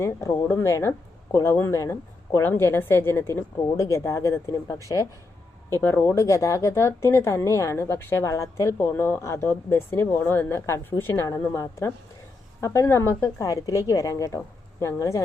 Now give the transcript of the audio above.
റോഡും വേണം, കുളവും വേണം. കുളം ജലസേചനത്തിനും റോഡ് ഗതാഗതത്തിനും. പക്ഷേ ഇപ്പോൾ റോഡ് ഗതാഗതത്തിന് തന്നെയാണ്. പക്ഷേ വള്ളത്തിൽ പോകണോ അതോ ബസ്സിന് പോകണോ എന്ന കൺഫ്യൂഷനാണെന്ന് മാത്രം. അപ്പോൾ നമുക്ക് കാര്യത്തിലേക്ക് വരാം കേട്ടോ. ഞങ്ങൾ.